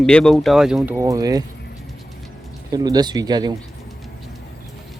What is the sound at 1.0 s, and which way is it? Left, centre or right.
Speech, centre.